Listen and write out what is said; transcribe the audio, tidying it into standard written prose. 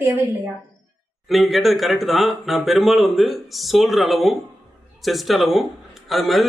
தேவையில்லையா? நீங்கள் கேட்டது கரெக்டு தான். நான் பெரும்பாலும் வந்து ஷோல்டர் அளவும் செஸ்ட் அளவும் அது மாதிரி.